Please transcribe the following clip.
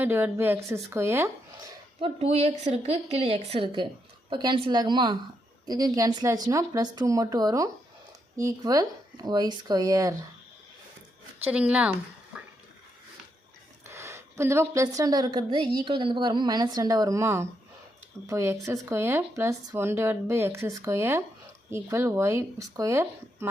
Divide by x square. இப்போ two X இருக்குது, கீழே எக்ஸ் இருக்குது. இப்போ கேன்சல் ஆகுமா? இதுக்கு கேன்சல் ஆச்சுன்னா ப்ளஸ் டூ மட்டும் வரும், equal Y square. சரிங்களா? இப்போ இந்த பக்கம் ப்ளஸ் ரெண்டாக இருக்கிறது ஈக்குவல் இந்த பக்கம் வருமா? மைனஸ் ரெண்டாக வருமா? இப்போ x square plus one divide by x square equal y square.